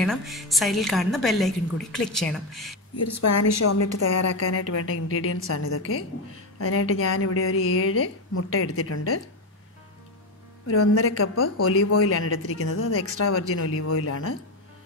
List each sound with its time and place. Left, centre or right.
0.0 s a woman's voice: centre
3.2 s a woman's voice: left
10.7 s a woman's voice: left